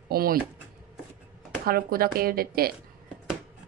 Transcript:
思い。軽くだけ茹でて。